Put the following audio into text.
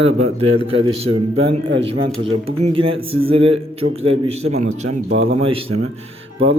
Merhaba değerli kardeşlerim, ben Ercüment Hoca. Bugün yine sizlere çok güzel bir işlem anlatacağım. Bağlama işlemi. Bağlama